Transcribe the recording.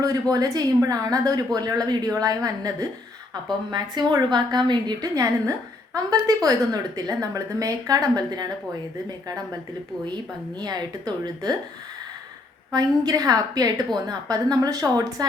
ഒരുപോലെ ചെയ്യുമ്പോഴാണ് അത് ഒരുപോലെയുള്ള വീഡിയോകളായി വന്നത്. അപ്പം മാക്സിമം ഒഴിവാക്കാൻ വേണ്ടിയിട്ട് ഞാനിന്ന് അമ്പലത്തിൽ പോയതൊന്നും എടുത്തില്ല. നമ്മളിത് മേക്കാട് അമ്പലത്തിലാണ് പോയത്. മേക്കാട് അമ്പലത്തിൽ പോയി ഭംഗിയായിട്ട് തൊഴുത് ഭയങ്കര ഹാപ്പി ആയിട്ട് പോകുന്നു. അപ്പം അത് നമ്മൾ ഷോർട്സ്.